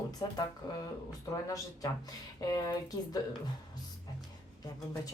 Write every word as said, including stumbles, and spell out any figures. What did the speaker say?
Це так е, устроєно життя. Е, якісь до- Господи, я вибачаю.